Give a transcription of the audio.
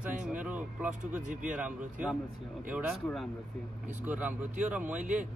चाहिँ मेरो प्लस टूको जिपिए राम्रो थियो। राम्रो थियो। एउटा स्कोर राम्रो थियो। स्कोर राम्रो थियो र मैले।